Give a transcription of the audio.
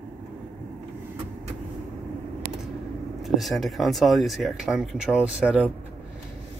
To the center console, you see our climate control setup.